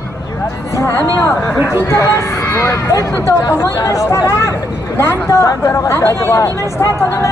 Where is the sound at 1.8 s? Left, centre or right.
Left.